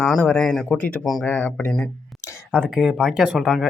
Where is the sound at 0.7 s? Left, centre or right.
Left.